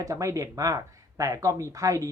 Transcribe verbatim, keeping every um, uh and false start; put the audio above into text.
จะไม่เด่นมาก แต่ก็มีไพ่